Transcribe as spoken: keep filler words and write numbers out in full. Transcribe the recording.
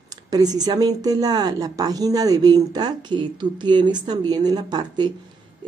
Precisamente la, la página de venta que tú tienes también en la parte